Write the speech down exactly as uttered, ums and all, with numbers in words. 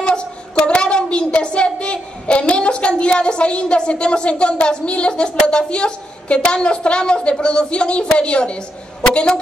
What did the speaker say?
Cobraron vinte e sete e menos cantidades aínda se temos en conta as miles de explotacións que están nos tramos de produción inferiores. O que non.